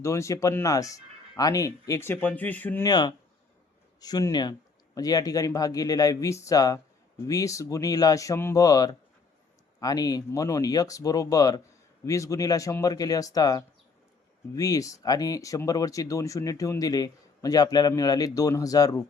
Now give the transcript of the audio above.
250 आणि 125 0 0, म्हणजे या ठिकाणी भाग गेलेला आहे 20चा, 20 गुणिला 100 आणि म्हणून यक्स बरोबर 20 गुणिला 100 केले असता 20 आणि 100वरचे 2 शून्य ठेवून दिले, म्हणजे आपल्याला मिळाले 2000 रुपये.